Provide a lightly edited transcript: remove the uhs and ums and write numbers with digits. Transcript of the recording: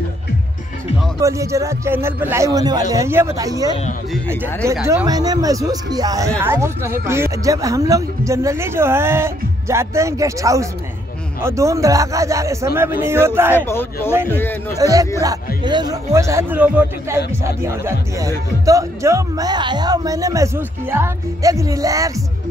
बोलिए जरा, चैनल पे लाइव होने वाले हैं, ये बताइए जो मैंने महसूस किया है आज कि जब हम लोग जनरली जो है जाते हैं गेस्ट हाउस में और धूम धड़ाका जाके समय भी नहीं होता है, नहीं, एक पूरा वो शायद रोबोटिक टाइप की शादियाँ हो जाती है। तो जो मैं आया और मैंने महसूस किया एक रिलैक्स।